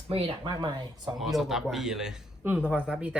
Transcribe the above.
ไม่หนักมากมาย2กิโล สตับ กว่า บี้เลย พอซับบี้แต่